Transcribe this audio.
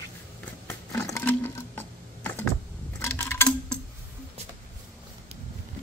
(no speech)